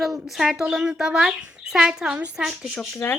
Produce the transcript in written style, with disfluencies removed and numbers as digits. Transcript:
Sert olanı da var. Sert almış. Sert de çok güzel.